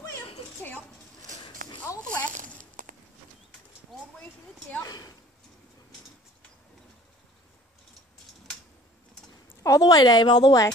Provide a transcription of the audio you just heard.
Way up to the top. All the way. All the way to the top. All the way, Dave, all the way.